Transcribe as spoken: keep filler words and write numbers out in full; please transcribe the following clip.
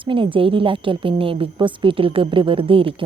ജാസ്മിനെ ജയിലിലാക്കിയാൽ പിന്നെ big boss വീട്ടിൽ ഗബ്രി വെറുതെയിരിക്കും.